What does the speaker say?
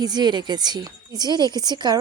ভিজিয়ে রেখেছি। কারণ।